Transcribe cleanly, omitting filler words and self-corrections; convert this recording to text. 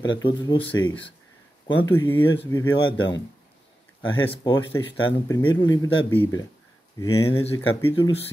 Para todos vocês. Quantos dias viveu Adão? A resposta está no primeiro livro da Bíblia, Gênesis capítulo